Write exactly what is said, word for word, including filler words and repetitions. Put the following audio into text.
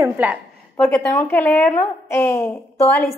Ejemplar, porque tengo que leerlo eh, toda la historia.